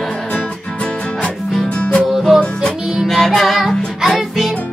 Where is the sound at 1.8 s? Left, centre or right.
Centre.